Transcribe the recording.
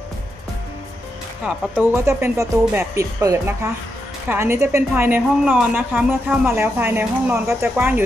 ค่ะประตูก็จะเป็นประตูแบบปิดเปิดนะคะค่ะอันนี้จะเป็นภายในห้องนอนนะคะ เมื่อเข้ามาแล้วภายในห้องนอนก็จะกว้างอยู่